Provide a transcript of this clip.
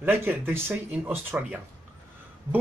Like they say in Australia.